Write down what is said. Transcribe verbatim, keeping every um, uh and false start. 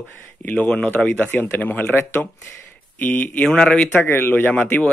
y luego en otra habitación tenemos el resto. Y, y es una revista que lo llamativo